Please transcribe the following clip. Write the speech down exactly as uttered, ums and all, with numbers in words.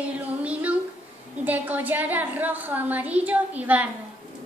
Iluminan de collares rojos, amarillos y verdes.